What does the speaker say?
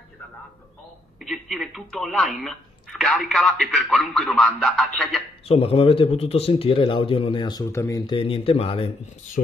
Dall'app o gestire tutto online? Scaricala e per qualunque domanda accedi a... Insomma, come avete potuto sentire, l'audio non è assolutamente niente male.